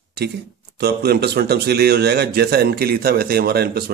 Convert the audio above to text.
ठीक है, तो up to n plus one terms के लिए हो जाएगा, जैसा एन के लिए था वैसे ही हमारा एन प्लस।